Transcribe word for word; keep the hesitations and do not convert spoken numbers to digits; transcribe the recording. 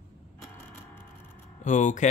Okay.